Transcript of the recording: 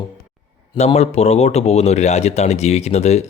നമ്മൾ പുറകോട്ട് പോകുന്ന ഒരു രാജ്യത്താണ് ജീവിക്കുന്നത്.